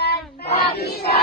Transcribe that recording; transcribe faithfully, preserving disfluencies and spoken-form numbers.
Pakistan.